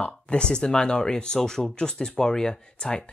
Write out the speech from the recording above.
This is the minority of social justice warrior type.